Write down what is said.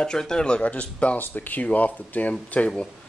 That's right there. Look, I just bounced the cue off the damn table.